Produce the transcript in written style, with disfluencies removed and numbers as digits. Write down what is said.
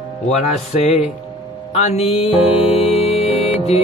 When I say I need.